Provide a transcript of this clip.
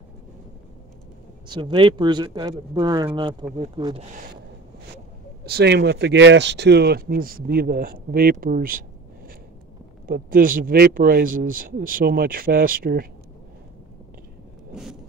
It's the vapors that got to burn, not the liquid. Same with the gas too. It needs to be the vapors. But this vaporizes so much faster.